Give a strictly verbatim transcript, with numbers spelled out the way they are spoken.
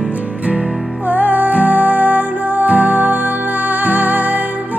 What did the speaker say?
When all I